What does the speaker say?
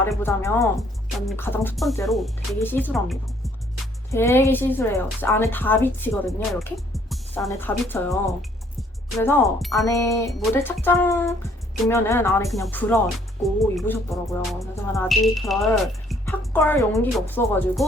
말해보자면 난 가장 첫 번째로 되게 시스루합니다. 되게 시스루해요. 진짜 안에 다 비치거든요. 이렇게? 진짜 안에 다 비쳐요. 그래서 안에 모델 착장 보면은 안에 그냥 브라 입고 입으셨더라고요. 그래서 저는 아직 그럴 hot girl 용기가 없어가지고.